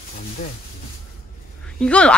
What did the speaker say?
안 돼. 이건.